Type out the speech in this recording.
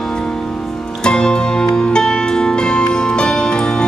(no speech)